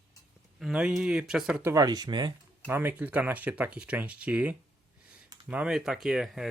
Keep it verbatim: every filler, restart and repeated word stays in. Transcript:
No i przesortowaliśmy. Mamy kilkanaście takich części. Mamy takie.